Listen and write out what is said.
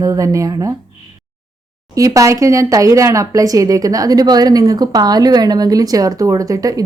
തന്നെയാണ്. ഈ പാക്കിൽ ഞാൻ തൈരാണ് അപ്ലൈ ചെയ്തേക്കുന്നത്. അതിന് പകരം നിങ്ങൾക്ക് പാല് വേണമെങ്കിലും ചേർത്ത് കൊടുത്തിട്ട്.